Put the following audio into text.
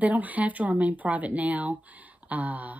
They don't have to remain private now.